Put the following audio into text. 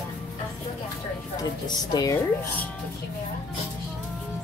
Did the stairs.